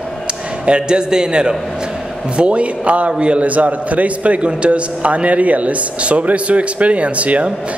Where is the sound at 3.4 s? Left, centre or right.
Right.